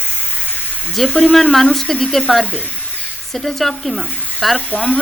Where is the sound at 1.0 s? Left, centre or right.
Centre.